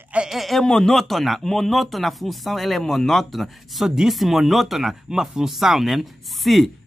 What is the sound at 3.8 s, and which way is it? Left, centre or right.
Speech, centre.